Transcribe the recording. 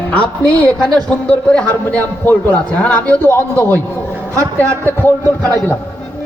আপনি এখানে সুন্দর করে হারমোনিয়াম খোল টোল আছে, হ্যাঁ আমি যদি অন্ধ হই, হাঁটতে হাঁটতে খোল টোল ফেলাই দিলাম।